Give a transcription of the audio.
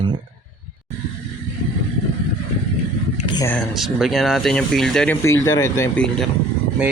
Yan. Balik na natin yung filter. Yung filter, ito yung filter. May